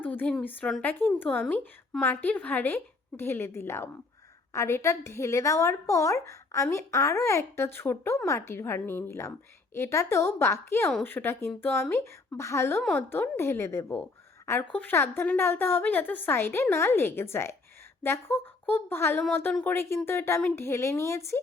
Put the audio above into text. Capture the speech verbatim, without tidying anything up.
দুধের মিশ্রণটা কিন্তু আমি মাটির ভাঁড়ে ঢেলে দিলাম। আর এটা ঢেলে দেওয়ার পর আমি আরও একটা ছোট মাটির ভাঁড় নিয়ে নিলাম। এটাতেও বাকি অংশটা কিন্তু আমি ভালো মতন ঢেলে দেব। আর খুব সাবধানে ঢালতে হবে যাতে সাইডে না লেগে যায়। দেখো, খুব ভালো মতন করে কিন্তু এটা আমি ঢেলে নিয়েছি।